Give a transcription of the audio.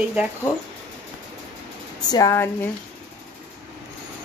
এই দেখো চা নিয়ে।